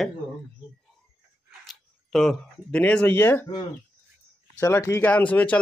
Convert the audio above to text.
तो दिनेश भैया, चला ठीक है, हम सबे चल।